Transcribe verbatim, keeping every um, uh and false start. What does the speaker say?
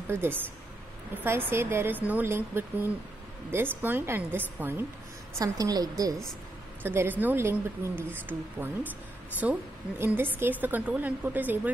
This, if I say there is no link between this point and this point, something like this, so there is no link between these two points. So in this case the control input is able